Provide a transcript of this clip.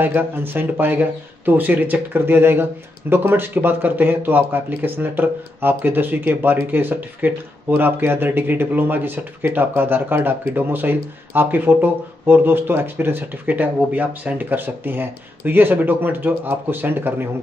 पाएगा, अनसाइंड पाएगा तो उसे रिजेक्ट कर दिया जाएगा। डॉक्यूमेंट्स की बात करते हैं तो आपका एप्लीकेशन लेटर, आपके 10वीं के 12वीं के सर्टिफिकेट और आपके other degree diploma के सर्टिफिकेट, आपका आधार कार्ड, आपकी डोमिसाइल, आपकी फ़ोटो और दोस्तों एक्सपीरियंस सर्टिफिकेट है वो भी आप सेंड कर सकती हैं। तो ये सभी डॉक्यूमेंट जो आपको सेंड करने होंगे।